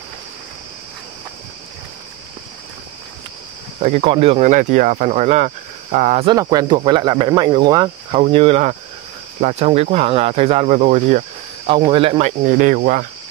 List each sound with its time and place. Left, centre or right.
3.8 s speech: centre